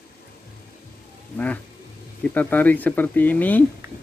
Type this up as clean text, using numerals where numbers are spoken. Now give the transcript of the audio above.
Nah, kita tarik seperti ini.